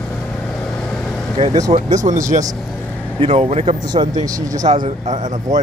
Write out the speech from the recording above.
Okay, this one is just, you know, when it comes to certain things, she just has an avoidance.